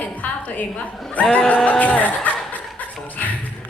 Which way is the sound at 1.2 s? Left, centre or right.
Left.